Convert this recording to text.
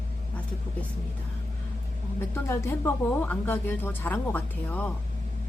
맛을 보겠습니다. 맥도날드 햄버거 안 가길 더 잘한 것 같아요.